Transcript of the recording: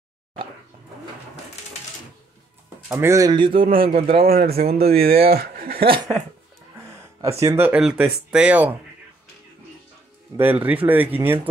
Amigos del YouTube, nos encontramos en el segundo video haciendo el testeo del rifle de 500.